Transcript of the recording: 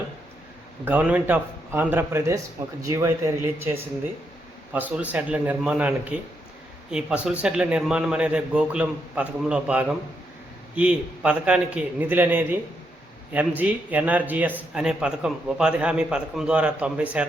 Government of Andhra Pradesh ఒక GO అయితే release చేసింది పశువుల షెడ్ల నిర్మాణానికి. ఈ పశువుల షెడ్ల నిర్మాణం అనేది గోకులం పథకంలో భాగం. ఈ పథకానికి నిధులు అనేది MGNREGS అనే పథకం, ఉపాధి హామీ పథకం ద్వారా 90%.